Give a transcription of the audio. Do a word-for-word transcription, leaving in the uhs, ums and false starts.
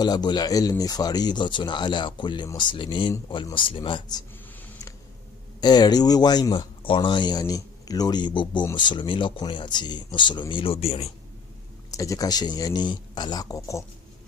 Talabul ilmi faridatun ala kulli muslimin wal muslimat. Ẹ rí wíwá ìmọ̀ ọ̀ranyàn ni lórí gbogbo mùsùlùmí lọ́kùnrin àti mùsùlùmí lóbìnrin. Ẹ jẹ́ ká ṣe ìyẹn ní alákọ̀ọ́kọ́.